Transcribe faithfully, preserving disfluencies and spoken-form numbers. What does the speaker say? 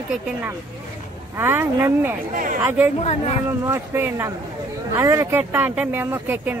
కెట్టినాం నమ్మి అదే మేము మోసపోయినాం. అందరు కెట్టా అంటే మేము కెట్టినాం.